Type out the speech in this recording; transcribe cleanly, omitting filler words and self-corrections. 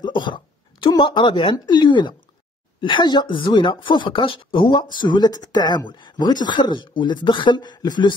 الأخرى. ثم رابعا الليونه. الحاجة الزوينة في وفاكاش هو سهولة التعامل. بغيتي تخرج ولا تدخل الفلوس.